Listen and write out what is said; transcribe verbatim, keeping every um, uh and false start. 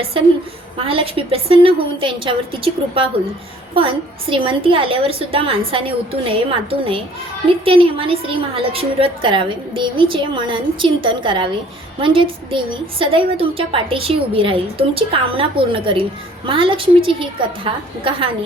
प्रसन्न महालक्ष्मी प्रसन्न होऊन त्यांच्यावर तिची कृपा होईल. पण श्रीमंती आल्यावर सुद्धा माणसाने उतू नये, मातू नये. नित्य नियमाने श्री महालक्ष्मी व्रत करावे, देवीचे मनन चिंतन करावे, म्हणजेच देवी सदैव तुमच्या पाठीशी उभी राहील, तुमची कामना पूर्ण करील. महालक्ष्मीची ही कथा कहाणी.